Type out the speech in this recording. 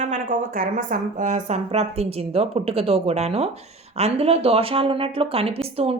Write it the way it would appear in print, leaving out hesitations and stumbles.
మనకు ఒక కర్మ సంప్రాప్తించిందో పుట్టుకతో కూడాను అందులో దోషాలు ఉన్నట్లు కనిపిస్తూ.